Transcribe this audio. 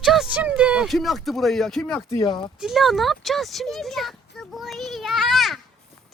Yapacağız şimdi? Ya kim yaktı burayı ya? Kim yaktı ya? Dila, ne yapacağız şimdi Dila? Yaktı bu ya.